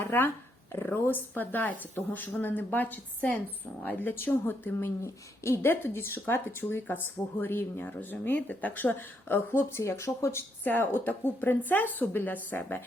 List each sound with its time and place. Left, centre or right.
0.0 s dog: left
0.9 s speech: left
5.0 s speech: left
10.6 s speech: left